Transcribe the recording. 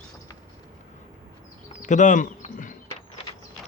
그 다음.